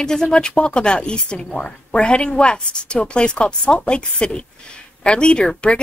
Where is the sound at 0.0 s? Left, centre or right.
Centre.